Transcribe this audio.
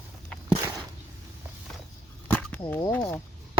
โห